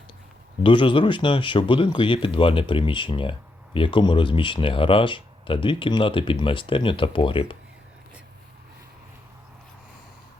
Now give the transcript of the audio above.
Дуже зручно, що в будинку є підвальне приміщення, в якому розміщений гараж та дві кімнати під майстерню та погріб.